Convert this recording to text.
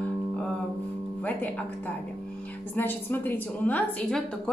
в этой октаве. Значит, смотрите, у нас идет такой